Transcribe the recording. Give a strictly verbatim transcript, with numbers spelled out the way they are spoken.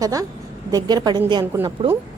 కదా, దగ్గర పడింది అనుకున్నప్పుడు.